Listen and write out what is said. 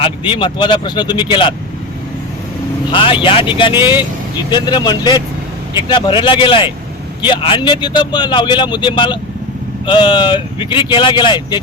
अगदी महत्वाचा प्रश्न तुम्ही केलात. हा या ठिकाणी जितेंद्र मंडलेच एकटा भरडला गेलाय की अन्य तिथं लावलेला मुद्देमाल विक्री केला गेलाय.